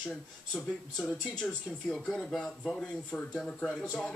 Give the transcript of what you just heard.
So the teachers can feel good about voting for a Democratic.